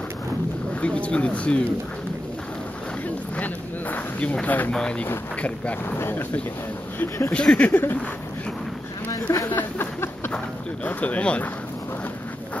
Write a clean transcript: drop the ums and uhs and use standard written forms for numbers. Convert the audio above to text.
I think between the two, I'm just gonna move. Give him a copy of mine, you can cut it back and forth. Come on, Carlos. Dude, don't put Come on.